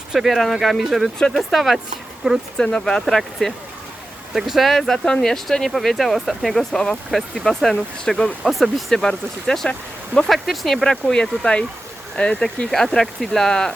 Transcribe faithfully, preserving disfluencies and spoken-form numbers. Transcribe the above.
Przebiera nogami, żeby przetestować wkrótce nowe atrakcje. Także Zaton jeszcze nie powiedział ostatniego słowa w kwestii basenów, z czego osobiście bardzo się cieszę, bo faktycznie brakuje tutaj e, takich atrakcji dla